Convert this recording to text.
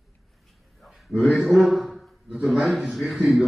We weten ook dat de lijntjes richting de